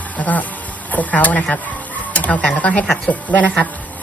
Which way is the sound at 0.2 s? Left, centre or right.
Left.